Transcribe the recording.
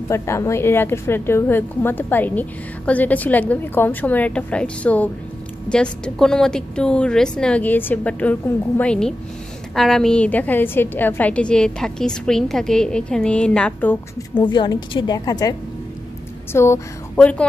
But আমি এর আগের ফ্লাইটে ওইভাবে ঘুমাতে পারিনি, because এটা ছিল একদমই কম সময়ের একটা flight. So just কোনো মতে একটু রেস্ট নেওয়া গিয়েছে, বাট ওরকম ঘুমাইনি। আর আমি দেখা যাচ্ছে ফ্লাইটে যে থাকি, স্ক্রিন থাকে, এখানে নাটক, মুভি অনেক কিছুই দেখা যায়। সো ওইরকম।